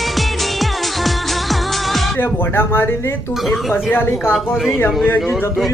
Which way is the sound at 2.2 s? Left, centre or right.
Left.